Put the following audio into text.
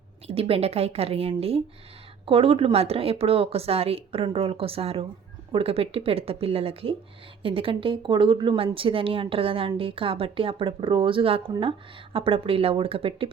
ఇది బెండకాయ కర్రీ అండి. కోడిగుడ్లు మాత్రం ఎప్పుడో ఒకసారి 2 రోజులకోసారి ఉడకపెట్టి పెడతా పిల్లలకి. ఎందుకంటే కోడిగుడ్లు మంచిదని అంటారు కదండి, కాబట్టి అప్పుడప్పుడు రోజు కాకుండా అప్పుడప్పుడు ఇలా ఉడకపెట్టి.